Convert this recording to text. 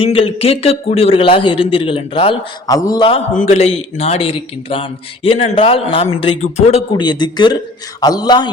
நீங்கள் கேட்கக்கூடியவர்களாக இருந்தீர்கள் என்றால் அல்லாஹ் உங்களை நாடி இருக்கின்றான். ஏனென்றால் நாம் இன்றைக்கு போடக்கூடிய திக்ர் அல்லாஹ்.